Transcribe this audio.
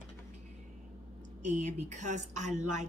And because I like